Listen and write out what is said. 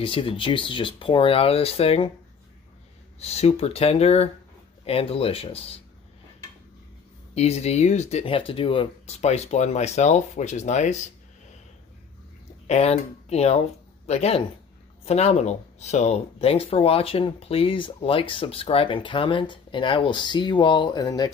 You see the juice is just pouring out of this thing. Super tender and delicious. Easy to use, didn't have to do a spice blend myself, which is nice. And, you know, again, phenomenal. So thanks for watching. Please like, subscribe, and comment, and I will see you all in the next